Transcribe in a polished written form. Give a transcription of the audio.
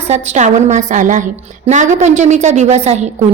मासात श्रावण मास आला आहे. नागपंचमीचा दिवस आहे. कोणी